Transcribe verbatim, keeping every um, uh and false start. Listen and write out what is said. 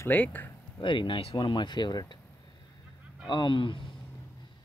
Lake, very nice, one of my favorite. Um.